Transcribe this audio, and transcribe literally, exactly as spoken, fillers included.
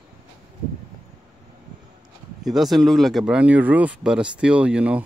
It doesn't look like a brand new roof, but still, you know,